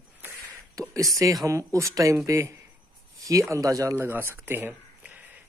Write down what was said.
तो इससे हम उस टाइम पे ये अंदाज़ा लगा सकते हैं।